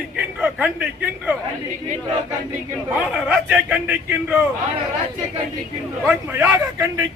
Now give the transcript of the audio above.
கண்டிக்கின்றோம், மாநகராட்சியை கண்டிக்கின்றோம், வன்மையாக.